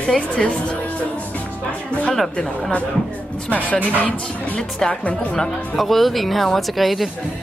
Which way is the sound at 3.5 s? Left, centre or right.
Left.